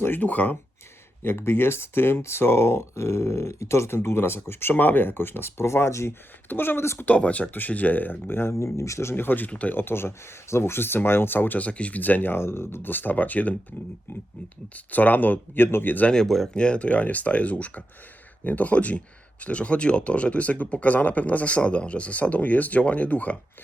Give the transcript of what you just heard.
Ducha jakby jest tym, co i to, że ten duch do nas jakoś przemawia, jakoś nas prowadzi, to możemy dyskutować, jak to się dzieje. Jakby ja nie myślę, że nie chodzi tutaj o to, że znowu wszyscy mają cały czas jakieś widzenia dostawać. Co rano jedno widzenie, bo jak nie, to ja nie wstaję z łóżka. Nie to chodzi. Myślę, że chodzi o to, że tu jest jakby pokazana pewna zasada, że zasadą jest działanie ducha.